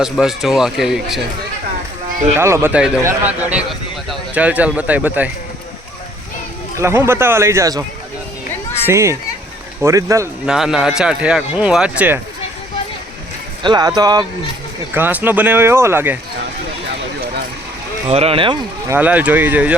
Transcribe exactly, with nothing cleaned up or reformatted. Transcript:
બસ બસ, જોવા કેવી છે. ચાલો, બતાવી દઉં. ચાલ ચાલ, બતાય બતાય. એટલે હું બતાવવા લઈ જાશો? સિંહ ઓરિજિનલ? ના ના, અચ્છા, ઠેક. હું વાત છે? એટલે આ તો આ ઘાસનો બનાવ્યો એવો લાગે. હરણ એમ? હાલ હાલ, જોઈ જોઈ. જો.